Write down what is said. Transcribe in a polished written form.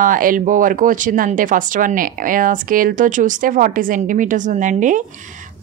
Elbow వరకు వచ్చింది అంతే. ఫస్ట్ వన్నే స్కేల్తో చూస్తే 40 సెంటీమీటర్స్ ఉందండి.